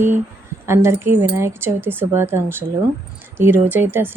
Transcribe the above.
అందరికీ వినాయక చవితి శుభాకాంక్షలు. ఈరోజైతే అసలు.